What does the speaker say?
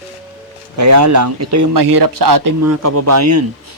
Kaya lang, ito yung mahirap sa ating mga kababayan.